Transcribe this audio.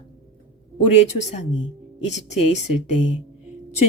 우리의 조상이 이집트에 있을 때에